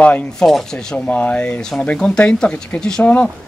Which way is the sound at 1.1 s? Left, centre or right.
Centre.